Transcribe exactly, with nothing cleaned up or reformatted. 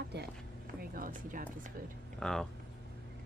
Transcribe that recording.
It. There he goes. He dropped his food. Oh.